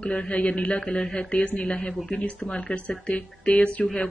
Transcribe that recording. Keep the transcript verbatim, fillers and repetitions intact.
Colour है या नीला colour है, तेज़ नीला है, वो भी नहीं इस्तेमाल कर सकते। तेज़ जो है।